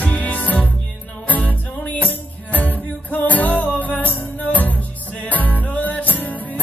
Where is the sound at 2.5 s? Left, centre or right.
Left.